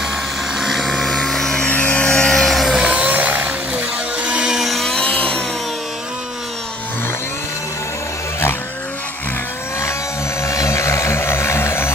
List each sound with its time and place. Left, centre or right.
0.6 s vehicle: centre
1.7 s a sound: left; by 2.7 s centre
2.7 s music: centre
4.6 s a sound: centre
5.1 s sawing: left
10.4 s helicopter: left